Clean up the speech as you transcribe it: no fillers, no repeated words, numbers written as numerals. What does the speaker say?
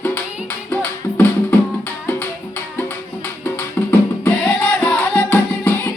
నీటి బొట్టును ఆదా చేయాలి. నేల రాలే ప్రతి.